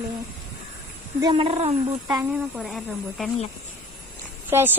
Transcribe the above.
ഇത് നമ്മുടെ റംബൂട്ടാൻ എന്നൊക്കെ പറയാം. റംബൂട്ടാനില്ല, ഫ്രഷ്.